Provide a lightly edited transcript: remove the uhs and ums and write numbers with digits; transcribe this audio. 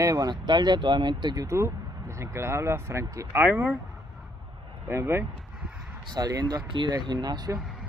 Buenas tardes, nuevamente YouTube. Dicen que les habla Frankie Armor. Pueden ver, saliendo aquí del gimnasio.